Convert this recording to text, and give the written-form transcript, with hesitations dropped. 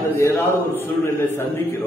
ஏதாவது ஒரு சூழ்நிலை சந்திக்கிறோம்.